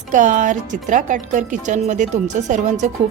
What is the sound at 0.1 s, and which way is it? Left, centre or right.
Speech, right.